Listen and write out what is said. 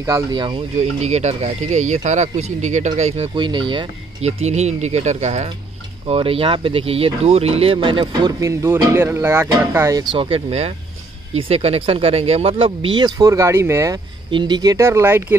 निकाल दिया हूँ जो इंडिकेटर का है, ठीक है। ये सारा कुछ इंडिकेटर का, इसमें कोई नहीं है, ये तीन ही इंडिकेटर का है। और यहाँ पे देखिए ये दो रिले मैंने 4 पिन दो रिले लगा के रखा है एक सॉकेट में, इसे कनेक्शन करेंगे। मतलब BS4 गाड़ी में इंडिकेटर लाइट के।